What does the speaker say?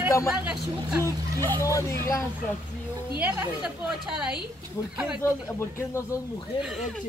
Chiqui, no digas así, hombre. Tierra si te puedo echar ahí. ¿Por qué no sos mujer?